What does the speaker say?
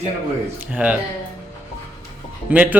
হ্যাঁ, মেট্রো।